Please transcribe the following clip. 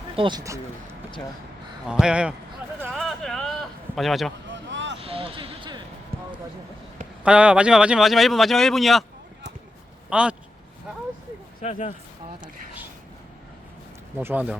떨어진다. 아, 해요 해요. 마지막 마지막. 가자 가자, 마지막 마지막 마지막 1분, 마지막 1분이야. 아. 자, 자. 너무 좋아하는데.